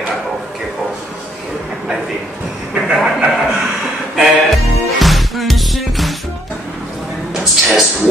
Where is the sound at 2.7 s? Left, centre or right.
Centre.